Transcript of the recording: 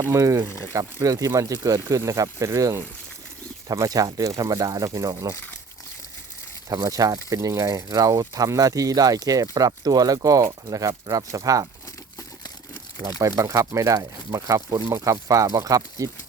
มือกับเรื่องที่มันจะเกิดขึ้นนะครับ เป็นเรื่อง ธรรมชาติเรื่องธรรมดาเนาะพี่น้องเนาะ ธรรมชาติเป็นยังไง เราทำหน้าที่ได้แค่ปรับตัวแล้วก็นะครับ รับสภาพ เราไปบังคับไม่ได้ บังคับฝนบังคับฟ้าบังคับจิต